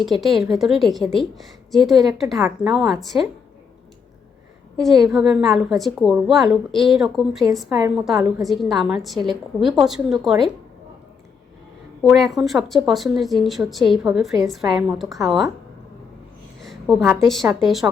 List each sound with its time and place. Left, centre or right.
0.0 s speech: centre
4.8 s speech: centre
7.7 s a woman's voice: centre
7.9 s speech: centre
12.0 s speech: centre
16.6 s speech: centre